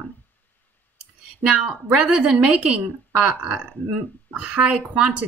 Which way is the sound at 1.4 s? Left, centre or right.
Centre.